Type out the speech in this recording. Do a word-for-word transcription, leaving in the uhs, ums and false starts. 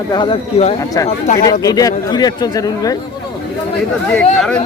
দেখা যাক কি হয়। আচ্ছা, এটা এটা কি রেট চলছে রুল ভাই? এটা যে।